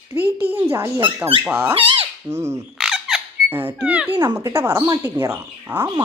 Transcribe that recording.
ட்வீட்டியும் ஜாலியாக இருக்கான்ப்பா. ட்வீட்டி நம்மக்கிட்ட வரமாட்டேங்கிறான். ஆமாம்.